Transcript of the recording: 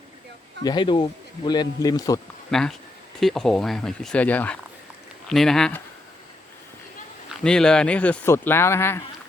เดี๋ยวให้ดูบริเวณริมสุดนะ ที่โอ้โหแม่มีผีเสื้อเยอะว่ะ นี่นะฮะ นี่เลยนี่คือสุดแล้วนะฮะ